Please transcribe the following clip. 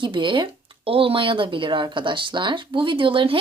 Gibi olmaya da bilir arkadaşlar. Bu videoların